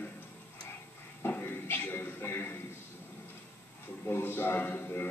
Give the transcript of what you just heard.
Bringing together families from both sides of their